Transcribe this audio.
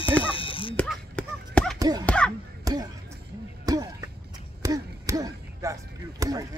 That's beautiful right.